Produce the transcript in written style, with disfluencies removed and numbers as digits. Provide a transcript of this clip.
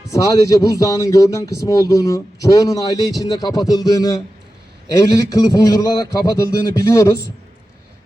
Sadece buzdağının görünen kısmı olduğunu, çoğunun aile içinde kapatıldığını, evlilik kılıfı uydurularak kapatıldığını biliyoruz.